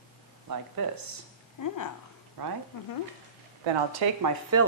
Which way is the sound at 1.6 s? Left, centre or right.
Left.